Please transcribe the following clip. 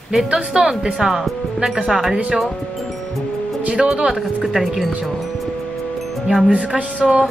レッドストーンってさ、なんかさ、あれでしょ、自動ドアとか作ったりできるんでしょ。いや、難しそう。